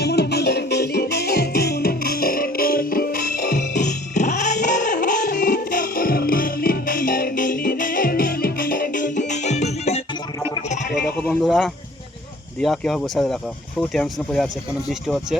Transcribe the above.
তো দেখো বন্ধুরা, দিয়া কীভাবে বসে আছে দেখো, খুব টেনশন পড়ে আছে, কারণ বৃষ্টি হচ্ছে।